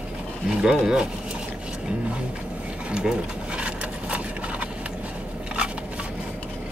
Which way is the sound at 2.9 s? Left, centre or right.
Centre.